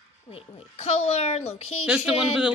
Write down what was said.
Wait, wait. Color, location. That's the one with the